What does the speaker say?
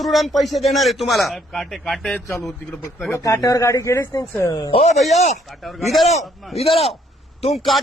आणि पैसे देणार आहे तुम्हाला. साहेब, काटे काटे चालू तिकडे बघता का तुम्ही? काट्यावर गाडी गेलीच नाही सर. ओ भैया, इधर आओ, इधर आओ तुम.